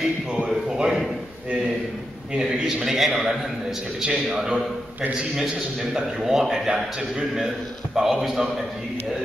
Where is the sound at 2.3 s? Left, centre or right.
Centre.